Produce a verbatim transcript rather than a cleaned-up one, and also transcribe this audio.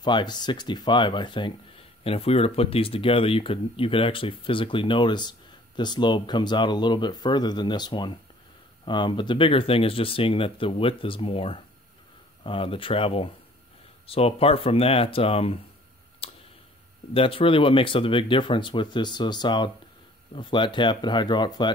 five sixty-five, I think. And if we were to put these together, you could you could actually physically notice this lobe comes out a little bit further than this one. Um, but the bigger thing is just seeing that the width is more, uh, the travel. So apart from that, um, that's really what makes up the big difference with this uh, solid flat tappet, hydraulic flat.